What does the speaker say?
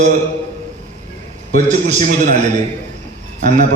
पंचकृषीमधून आलेले अण्णा.